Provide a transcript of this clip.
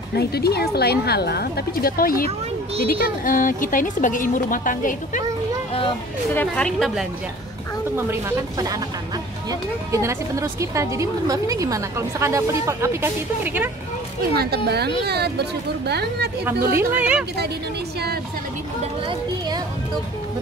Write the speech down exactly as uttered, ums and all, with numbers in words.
Nah itu dia, selain halal tapi juga toyib. Jadi kan eh, kita ini sebagai ibu rumah tangga itu kan eh, setiap hari kita belanja untuk memberi makan kepada anak-anak ya, generasi penerus kita. Jadi menurut Mbak Vina gimana kalau misalkan ada aplikasi itu kira-kira? Wih, mantep banget, bersyukur banget itu. Alhamdulillah ya. Kita di Indonesia bisa lebih mudah lagi ya untuk.